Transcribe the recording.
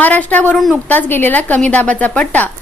महाराष्ट्रावरून नुकताच गेलेला कमी दाबाचा पट्टा.